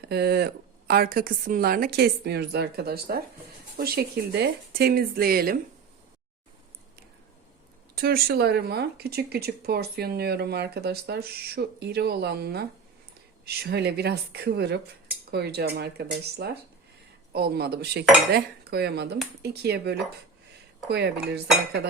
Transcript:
Arka kısımlarını kesmiyoruz arkadaşlar. Bu şekilde temizleyelim. Turşularımı küçük küçük porsiyonluyorum arkadaşlar. Şu iri olanını şöyle biraz kıvırıp koyacağım arkadaşlar. Olmadı, bu şekilde koyamadım. İkiye bölüp koyabiliriz arkadaşlar.